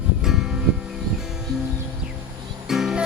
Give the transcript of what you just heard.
(no speech)